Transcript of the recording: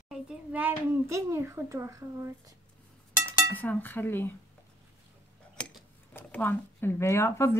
Wij hebben dit nu goed doorgeroerd. هسه نخليه طبعا البياض.